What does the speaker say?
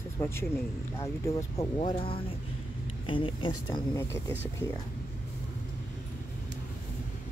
This is what you need. All you do is put water on it and it instantly make it disappear.